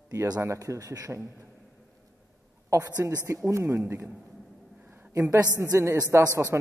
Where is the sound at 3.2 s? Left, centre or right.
Right.